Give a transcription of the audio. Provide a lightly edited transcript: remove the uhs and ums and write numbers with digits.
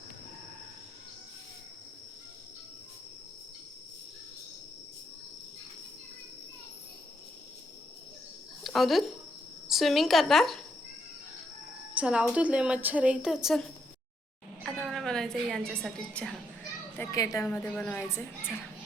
Avadhoot, swimming करणार? चला अवधूत, लय मच्छर आहे इथं, चल. आता मला बनवायचं आहे यांच्यासाठी चहा, त्या केटलमध्ये बनवायचे. चला.